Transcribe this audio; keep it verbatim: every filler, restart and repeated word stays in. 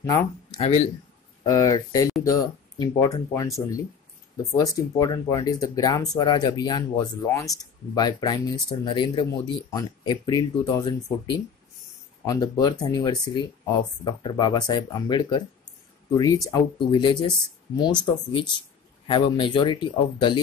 Now I will uh, tell you the important points only. The first important point is the Gram Swaraj Abhiyan was launched by Prime Minister Narendra Modi on April two thousand fourteen on the birth anniversary of Doctor Babasaheb Ambedkar to reach out to villages, most of which have a majority of Dalit.